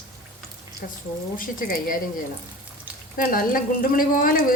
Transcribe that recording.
ഒക്കെ സൂക്ഷിച്ച് കൈകാര്യം ചെയ്യണം. ഇത് നല്ല ഗുണ്ടുമണി പോലെ.